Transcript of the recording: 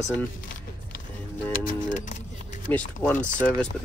And then missed one service, but